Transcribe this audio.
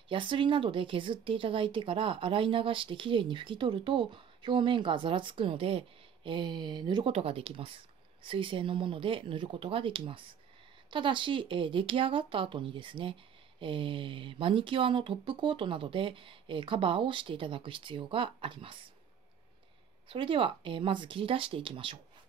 ヤスリなどで削っていただいてから洗い流してきれいに拭き取ると表面がざらつくので、塗ることができます。水性のもので塗ることができます。ただし、出来上がった後にですね、マニキュアのトップコートなどで、カバーをしていただく必要があります。それでは、まず切り出していきましょう。